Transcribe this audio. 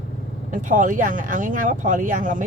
มันพอหรือยังอะเอาง่ายๆว่าพอหรือยังเราไม่